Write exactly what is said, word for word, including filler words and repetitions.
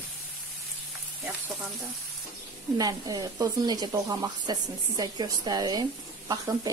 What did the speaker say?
Yağ soğan da. Mən e, qozunu necə doğramaq istəsini sizə göstərim. Baxın.